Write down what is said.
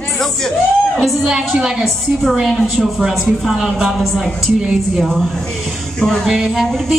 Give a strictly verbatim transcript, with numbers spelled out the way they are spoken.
No kidding. This is actually like a super random show for us. We found out about this like two days ago. But we're very happy to be